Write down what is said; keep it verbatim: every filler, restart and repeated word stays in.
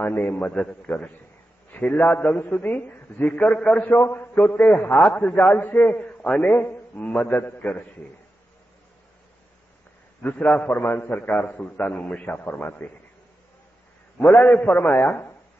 અને મદદ કરશે. છેલ્લા દમ સુધી ઝિકર કરશો તો તે હાથ ઝાલશે અને મદદ કરશે. दूसरा फरमान सरकार सुल्तान मोहम्मद शाह फरमाते हैं, मौला ने फरमाया।